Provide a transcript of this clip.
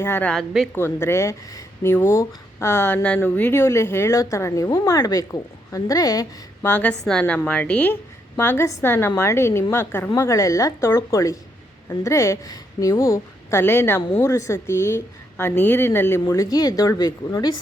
ಪರಿಹಾರ ಆಗಬೇಕು ಅಂದರೆ ನೀವು ನಾನು ವೀಡಿಯೋಲಿ ಹೇಳೋ ಥರ ನೀವು ಮಾಡಬೇಕು. ಅಂದರೆ ಮಾಘಸ್ನಾನ ಮಾಡಿ ನಿಮ್ಮ ಕರ್ಮಗಳೆಲ್ಲ ತೊಳ್ಕೊಳ್ಳಿ. ಅಂದರೆ ನೀವು ತಲೆನ 3 ಸತಿ ಆ ನೀರಿನಲ್ಲಿ ಮುಳುಗಿ ಎದ್ದೊಳ್ಬೇಕು ನೋಡಿ.